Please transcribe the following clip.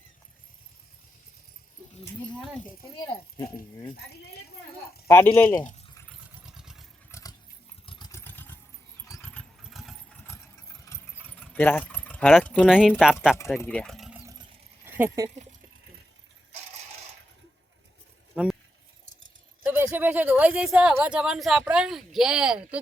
પાડી લઈ લે. પેલા હળકતું નહીં ને તાપ તાપ કરી રહ્યા. તો બેસે બેસે ધોવાઈ જઈશ. હવે જવાનું છે આપણે ઘેર. તો.